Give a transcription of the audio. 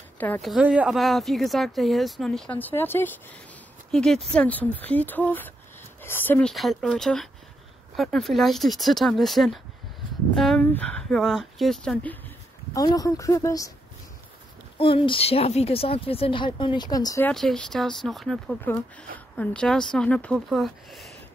Der Grill, aber wie gesagt, der hier ist noch nicht ganz fertig. Hier geht's dann zum Friedhof. Ist ziemlich kalt, Leute. Hört man vielleicht, ich zitter ein bisschen. Ja, hier ist dann auch noch ein Kürbis. Und ja, wie gesagt, wir sind halt noch nicht ganz fertig. Da ist noch eine Puppe und da ist noch eine Puppe.